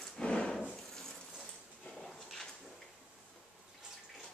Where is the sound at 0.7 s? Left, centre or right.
Centre.